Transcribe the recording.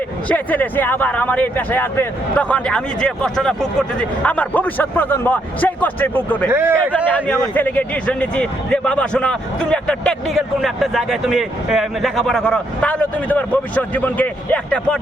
সে ছেলে সে আবার আমার এই পেশায় আসবে, তখন আমি যে কষ্টটা ভোগ করতেছি আমার ভবিষ্যৎ প্রজন্ম সেই কষ্টে ভোগ করবে। এই জন্য আমি আমার ছেলেকে ডিসিশন নিচ্ছি যে বাবা শোনা, তুমি একটা টেকনিক্যাল কোনো একটা জায়গায় তুমি লেখাপড়া করো, তাহলে তুমি তোমার ভবিষ্যৎ জীবনকে একটা।